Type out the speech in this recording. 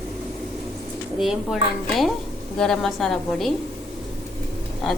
ఇదేం పొడి అంటే గరం మసాలా పొడి.